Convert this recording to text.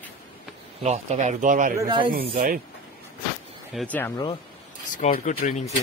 ल, तपाईँहरू दरबार हेर्न सक्नुहुन्छ है। यो चाहिँ हाम्रो स्कटको ट्रेनिङ।